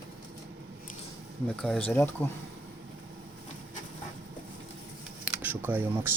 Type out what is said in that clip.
Вмикаю зарядку. Шукаю.